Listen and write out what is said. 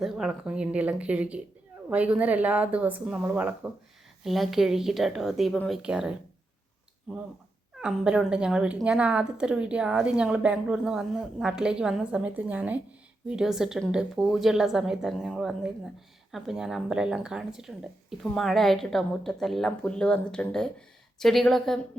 വളക്കും കിണ്ടിയെല്ലാം കഴുകി വൈകുന്നേരം എല്ലാ ദിവസവും നമ്മൾ വളക്കും എല്ലാം കഴുകിയിട്ടാട്ടോ ദീപം വയ്ക്കാറ്. അമ്പലമുണ്ട് ഞങ്ങളുടെ വീട്ടിൽ. ഞാൻ ആദ്യത്തെ ഒരു വീഡിയോ, ആദ്യം ഞങ്ങൾ ബാംഗ്ലൂരിൽ നിന്ന് വന്ന് നാട്ടിലേക്ക് വന്ന സമയത്ത് ഞാൻ വീഡിയോസ് ഇട്ടിട്ടുണ്ട്. പൂജയുള്ള സമയത്താണ് ഞങ്ങൾ വന്നിരുന്നത്. അപ്പോൾ ഞാൻ അമ്പലമെല്ലാം കാണിച്ചിട്ടുണ്ട്. ഇപ്പം മഴ ആയിട്ടോ മുറ്റത്തെല്ലാം പുല്ല് വന്നിട്ടുണ്ട്. ചെടികളൊക്കെ.